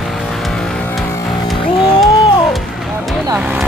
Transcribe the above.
Oo! Grabe yun ah.